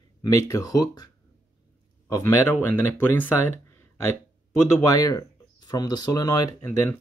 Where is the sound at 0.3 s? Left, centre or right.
Centre.